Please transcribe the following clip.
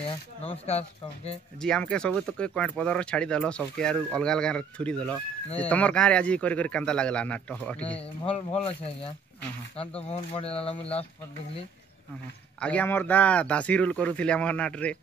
ନମସ୍କାର ସବକେ। ଜି, ଆମକେ ସବୁ ତ କଏଣ୍ଟ ପଦର ଛାଡ଼ିଦେଲ, ସବକେ ଆରୁ ଅଲଗା ଅଲଗା ଥୁରି ଦେଲ। ଯେ ତମର ଗାଁରେ ଆଜି କରି କରି କେନ୍ତା ଲାଗଲା ନାଟକ ଟିକେ? ନାଇଁ, ଭଲ୍ ଭଲ୍ ଅଛେ ଆଜ୍ଞା। ନାଟ ତ ବହୁତ ବଢ଼ିଆ ଲାଗଲା, ମୁଇଁ ଲାଷ୍ଟ ପାର୍ଟ ଦେଖିଲି। ହଁ। ଆଜ୍ଞା, ଆମର ଦା ଦାସୀ ରୋଲ୍ କରୁଥିଲେ ଆମର ନାଟରେ।